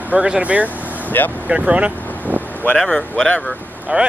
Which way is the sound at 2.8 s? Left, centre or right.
Centre.